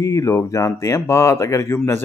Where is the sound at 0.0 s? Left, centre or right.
Left.